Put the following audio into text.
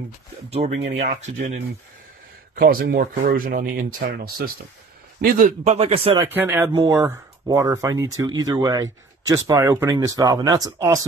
absorbing any oxygen and causing more corrosion on the internal system. But like I said, I can add more water if I need to, either way, just by opening this valve, and that's an awesome